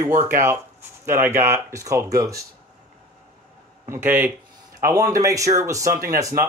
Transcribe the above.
Workout that I got is called Ghost. Okay, I wanted to make sure it was something that's not